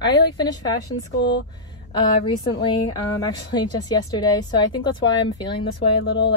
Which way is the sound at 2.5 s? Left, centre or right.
Centre.